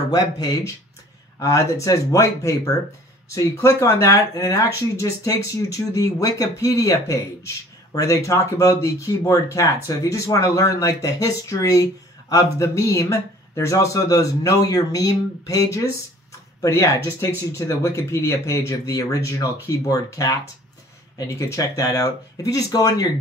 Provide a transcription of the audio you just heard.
Web page that says white paper. So you click on that and it actually just takes you to the Wikipedia page where they talk about the keyboard cat. So if you just want to learn like the history of the meme, there's also those Know Your Meme pages. But yeah, it just takes you to the Wikipedia page of the original keyboard cat, and you can check that out. If you just go in your